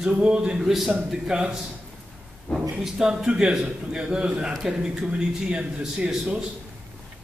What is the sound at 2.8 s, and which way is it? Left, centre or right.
A man's voice, centre.